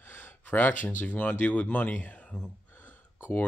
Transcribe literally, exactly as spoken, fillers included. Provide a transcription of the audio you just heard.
Fractions, if you want to deal with money. Quarter.